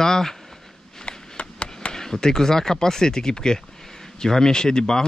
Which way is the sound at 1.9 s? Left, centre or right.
Centre.